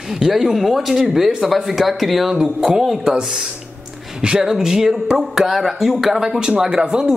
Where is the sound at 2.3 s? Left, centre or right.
Centre.